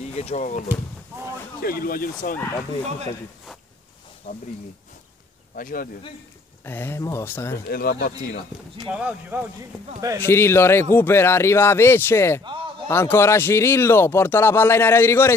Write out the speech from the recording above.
Che gioca con loro. Chi è che lo voglio il Fabbrini, Fabbrini. Ma ce la dire? Mo sta. È il rabattino. Cirillo recupera, arriva Vece. Ancora Cirillo, porta la palla in area di rigore.